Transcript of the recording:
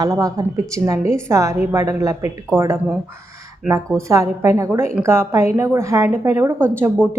బాగా అనిపించిందండి. శారీ బార్డర్ ఇలా పెట్టుకోవడము, నాకు శారీ పైన కూడా ఇంకా పైన కూడా హ్యాండ్ పైన కూడా కొంచెం బూటీ.